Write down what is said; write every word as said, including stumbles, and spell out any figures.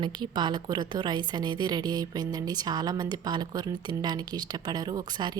మనకి పాలకూరతో రైస్ అనేది రెడీ అయిపోయిందండి. చాలామంది పాలకూరని తినడానికి ఇష్టపడరు. ఒకసారి.